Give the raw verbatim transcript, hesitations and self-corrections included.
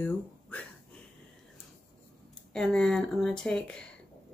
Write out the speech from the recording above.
And then I'm gonna take